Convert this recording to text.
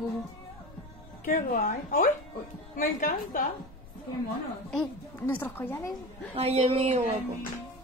Qué guay. ¡Uy! Me encanta. Qué monos. Nuestros collares. Ay, es muy guapo.